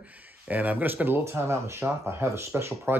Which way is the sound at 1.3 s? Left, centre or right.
Right.